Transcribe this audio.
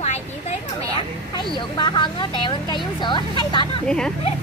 Ngoài chị Tiến đó mẹ, thấy dượng ba Hân á trèo lên cây vú sữa thấy tỉnh. Vậy hả?